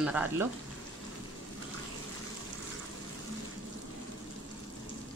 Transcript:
ጨምራለሁ።